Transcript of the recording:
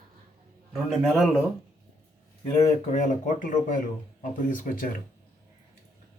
2 నెలల్లో 21,000 కోట్ల రూపాయలు అప్పు తీసుకొచ్చారు.